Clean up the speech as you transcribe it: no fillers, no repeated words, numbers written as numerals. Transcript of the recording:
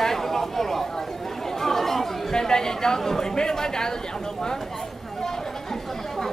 Đem ra vậy cho tôi bị miết mấy ra tôi dạo được mà.